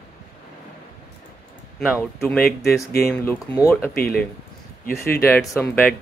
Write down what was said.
Now, to make this game look more appealing, you should add some background.